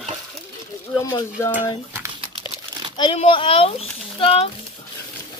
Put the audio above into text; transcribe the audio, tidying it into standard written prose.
We almost done. Any more else stuff?